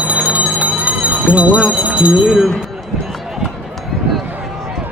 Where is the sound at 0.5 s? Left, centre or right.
Right.